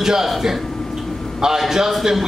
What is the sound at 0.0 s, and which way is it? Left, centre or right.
Speech, centre.